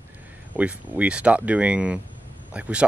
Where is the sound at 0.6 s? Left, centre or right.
Centre.